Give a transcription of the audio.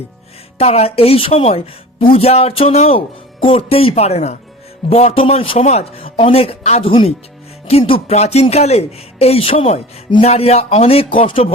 তারা এই সময় পূজা অর্চনাও করতেই পারে না। বর্তমান সমাজ অনেক আধুনিক, কিন্তু প্রাচীনকালে এই সময় নারীরা অনেক কষ্ট।